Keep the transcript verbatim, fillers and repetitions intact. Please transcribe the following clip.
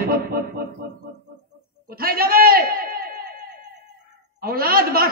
কোথায় যাবে? আওলাদ।